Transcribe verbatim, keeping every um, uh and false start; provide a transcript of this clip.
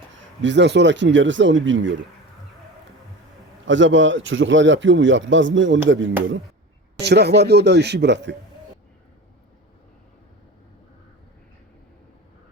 Bizden sonra kim gelirse onu bilmiyorum. Acaba çocuklar yapıyor mu yapmaz mı onu da bilmiyorum. Çırak vardı, o da işi bıraktı.